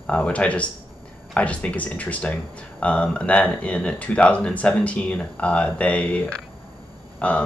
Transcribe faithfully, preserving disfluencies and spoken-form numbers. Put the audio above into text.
uh, which I just I just think is interesting. Um, and then in two thousand seventeen, uh, they um,